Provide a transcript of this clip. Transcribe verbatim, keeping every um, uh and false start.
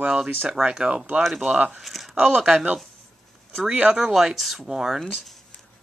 Duality set Ryko, blah blah blah. Oh look, I milled three other Lightsworns.